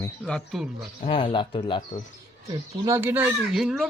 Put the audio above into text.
लातूर, लातूर. हां, लातूर, लातूर. ते पुणा गिना हिंडलो.